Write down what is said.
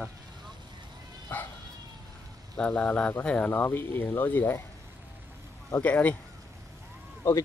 Là có thể là nó bị lỗi gì đấy. Ok, nó đi. Ok.